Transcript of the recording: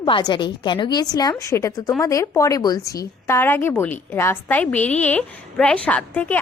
বাজারে। কেন গিয়েছিলাম সেটা তো তোমাদের পরে বলছি, তার আগে বলি, রাস্তায় বেরিয়ে প্রায় 7 থেকে